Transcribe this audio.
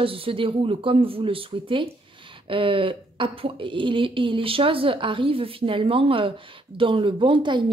Se déroulent comme vous le souhaitez et les choses arrivent finalement dans le bon timing.